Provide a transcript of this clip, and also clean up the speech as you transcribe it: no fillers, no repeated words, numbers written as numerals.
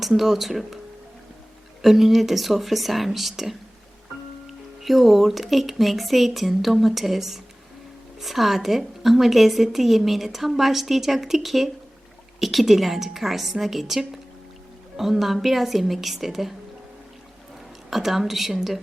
Altında oturup önüne de sofra sermişti. Yoğurt, ekmek, zeytin, domates. Sade ama lezzetli yemeğine tam başlayacaktı ki iki dilenci karşısına geçip ondan biraz yemek istedi. Adam düşündü.